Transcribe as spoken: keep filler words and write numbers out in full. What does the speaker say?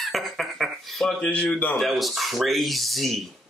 Fuck is you doing? That was crazy.